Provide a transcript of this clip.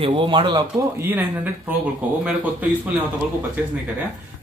वो मॉडल आपको E900 Pro बोल को, वो मेरे को उतना यूजफुल नहीं होता बोल को परचेज नहीं करे।